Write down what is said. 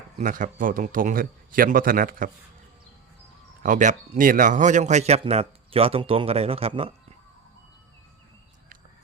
นะครับเว้าตรงๆเลยเขียนบ่ถนัดครับ เอาแบบนี้แล้วเราจั่งค่อยแคปหน้าจอตรงๆก็ได้เนาะครับเนาะ